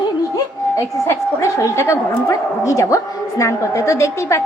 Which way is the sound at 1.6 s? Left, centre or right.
Left.